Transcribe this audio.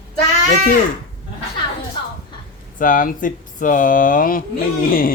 จ้า เลขที่ 32ค่ะ 32ไม่มี